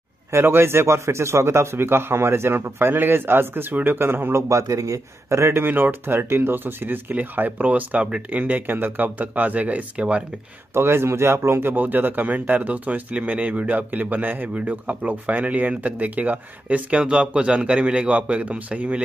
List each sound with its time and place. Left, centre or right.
0.3 s a man's voice: right
5.7 s speech: right
10.7 s a man's voice: right
11.7 s speech: right